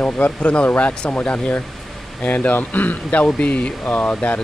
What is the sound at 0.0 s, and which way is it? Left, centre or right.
Speech, left.